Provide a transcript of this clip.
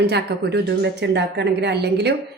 ചക്കക്കുരു ഇതും വെച്ച് ഉണ്ടാക്കുകയാണെങ്കിൽ, അല്ലെങ്കിലും.